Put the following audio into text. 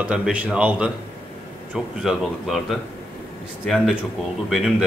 Zaten 5'ini aldı. Çok güzel balıklardı. İsteyen de çok oldu. Benim de.